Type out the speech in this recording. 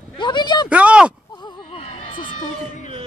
Ja, William! Ja! Så spennende.